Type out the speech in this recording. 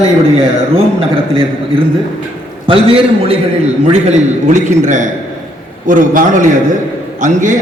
இத்தாலியுடைய Rome நகரத்தில் இருந்து பல்வேறு மொழிகளில் ஒலிக்கின்ற ஒரு வானொலி அது. அங்கே.